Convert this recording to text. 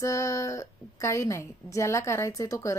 काही नाही, ज्याला करायचंय तो करत.